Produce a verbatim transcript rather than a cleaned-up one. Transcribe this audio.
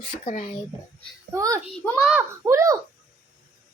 Subscribe. Uy, Mama! Ulo!